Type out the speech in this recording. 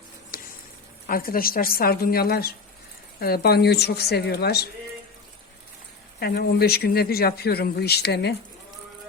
Arkadaşlar, sardunyalar banyoyu çok seviyorlar. Yani 15 günde bir yapıyorum bu işlemi.